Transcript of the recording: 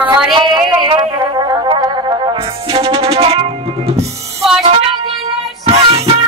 আমারে কষ্ট দিলে।